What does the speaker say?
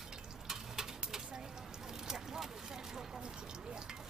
袂使讲话，袂使偷工减料。